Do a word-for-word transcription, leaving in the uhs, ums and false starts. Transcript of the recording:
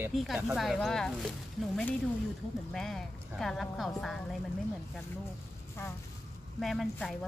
พี่ก็อธิบายว่า อืม หนูไม่ได้ดู YouTube เหมือนแม่ ครับ การรับข่าวสารอะไรมันไม่เหมือนกันลูก ค่ะ แม่มั่นใจว่า